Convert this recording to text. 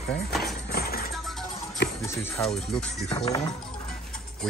Okay, this is how it looks before.